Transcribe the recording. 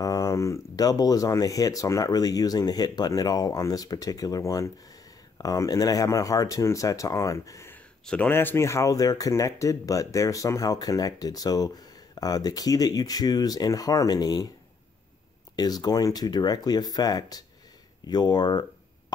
Double is on the hit, so I'm not really using the hit button at all on this particular one. And then I have my Hardtune set to on. So don't ask me how they're connected, but they're somehow connected. So the key that you choose in harmony is going to directly affect your